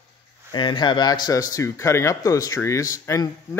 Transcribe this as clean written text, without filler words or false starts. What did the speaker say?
and have access to cutting up those trees and